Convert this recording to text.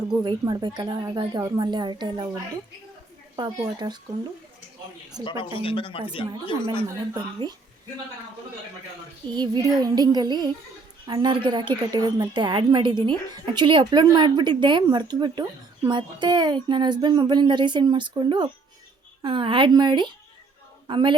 Weight ಮಾಡಬೇಕಲ್ಲ, ಹಾಗಾಗಿ ಅವ್ರ ಮನೇಲೆ ಹರಟೆ ಎಲ್ಲ ಹೊಡೆದು ಪಾಪು ಆಟಾಡಿಸ್ಕೊಂಡು ಸ್ವಲ್ಪ ಟೈಮ್ ಪಾಸ್ ಮಾಡಿ ಆಮೇಲೆ ಮನೆಗೆ ಬಂದ್ವಿ. ಈ ವಿಡಿಯೋ ಎಂಡಿಂಗಲ್ಲಿ ಅಣ್ಣವ್ರಿಗೆ ರಾಖಿ ಕಟ್ಟಿರೋದು ಮತ್ತೆ ಆ್ಯಡ್ ಮಾಡಿದ್ದೀನಿ. Actually upload ಮಾಡಿಬಿಟ್ಟಿದ್ದೆ, ಮರ್ತುಬಿಟ್ಟು. ಮತ್ತೆ ನನ್ನ ಹಸ್ಬೆಂಡ್ ಮೊಬೈಲಿಂದ ರೀಸೆಂಡ್ ಮಾಡಿಸ್ಕೊಂಡು ಆ್ಯಡ್ ಮಾಡಿ ಆಮೇಲೆ.